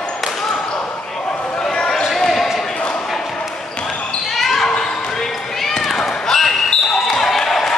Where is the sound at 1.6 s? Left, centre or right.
Centre.